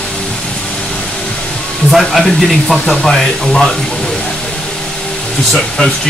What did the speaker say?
Because I've been getting fucked up by a lot of people doing that lately. Just so post.